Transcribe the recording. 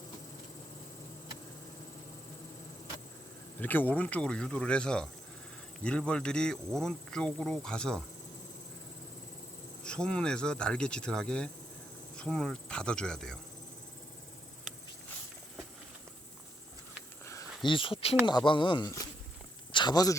이렇게 오른쪽으로 유도를 해서 일벌들이 오른쪽으로 가서 소문에서 날개짓을 하게 소문을 닫아줘야 돼요. 이 소충나방은 잡아서